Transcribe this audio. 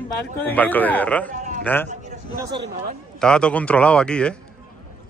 Un barco de guerra. Nah. Y no se arrimaban. Estaba todo controlado aquí, ¿eh?